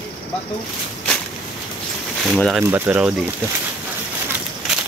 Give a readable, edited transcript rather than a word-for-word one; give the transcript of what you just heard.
Bato. May malaking bato raw dito.